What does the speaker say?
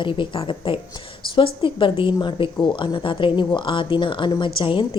ಬರಿಬೇಕಾಗತ್ತೆ. ಸ್ವಸ್ತಿಕ್ ಬರೆದು ಏನು ಮಾಡಬೇಕು ಅನ್ನೋದಾದರೆ, ನೀವು ಆ ದಿನ ಹನುಮ ಜಯಂತಿ.